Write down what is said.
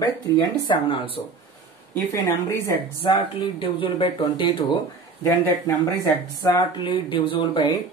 By 3 and 7 also. If a number is exactly divisible by 22, then that number is exactly divisible by